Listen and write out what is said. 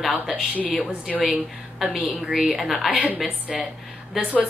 Out that she was doing a meet and greet and that I had missed it. This was